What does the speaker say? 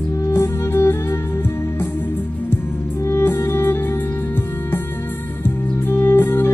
(no speech)